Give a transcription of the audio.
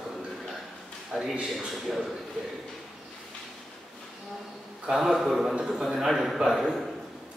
வந்திருக்கிறார். ஹரீஷ்ன்னு சொல்லி அவருடைய பேர். காமர்பூர் வந்துட்டு கொஞ்ச நாள் இருப்பார்.